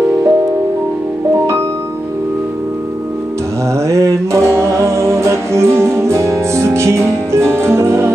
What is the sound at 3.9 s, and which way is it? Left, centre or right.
Music, right.